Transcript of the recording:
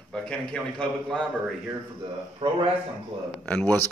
Buchanan County Public Library here for the Pro Wrestling Club. And what's